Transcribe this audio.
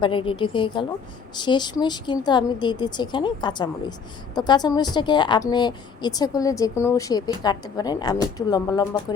Ready হয়ে গেল। শেষমেশ কিন্তু আমি দিয়ে দিচ্ছি এখানে কাঁচামরিচ। তো কাঁচামরিচটাকে আপনি ইচ্ছা করলে যে কোনো শেপে কাটতে পারেন। আমি একটু লম্বা লম্বা করে।